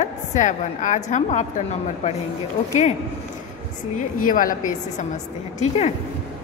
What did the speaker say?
7। आज हम after number पढ़ेंगे, ओके, इसलिए ये वाला पेज से समझते हैं, ठीक है।